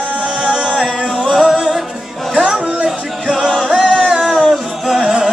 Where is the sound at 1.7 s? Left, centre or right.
Centre.